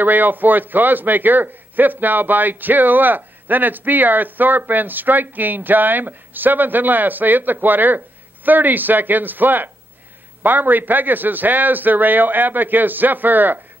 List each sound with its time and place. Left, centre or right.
0.0 s a man's voice: right